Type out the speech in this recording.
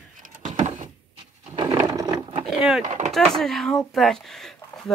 You know, it doesn't help that the